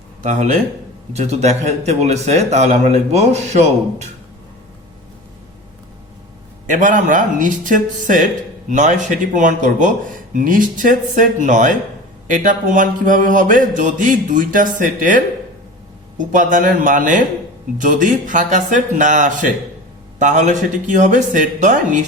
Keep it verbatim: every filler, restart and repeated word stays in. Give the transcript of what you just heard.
তাহলে যেহেতু দেখাইতে বলেছে, তাহলে আমরা লিখব শোড। এবার আমরা নিশ্ছেদ সেট নয় সেটি প্রমাণ করব। নিশ্ছেদ সেট নয়, এটা প্রমাণ কিভাবে হবে? যদি দুইটা সেটের উপাদানের মানের যদি ফাঁকা সেট না আসে, তাহলে সেটি কি হবে? সেট দ্বয়।